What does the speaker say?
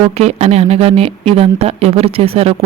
Okay అని అనగానే ఇదంతా ఎవరు చేశారో.